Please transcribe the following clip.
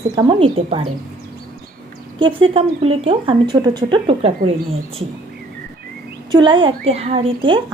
ক্যাপসিকামও নিতে পারেন। ক্যাপসিকামগুলিকেও আমি ছোট ছোট টুকরা করে নিয়েছি। চুলায় একটি হাঁড়িতে